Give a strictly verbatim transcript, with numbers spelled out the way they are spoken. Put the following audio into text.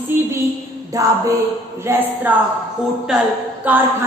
किसी भी ढाबे, रेस्तरां, होटल, कारखाने।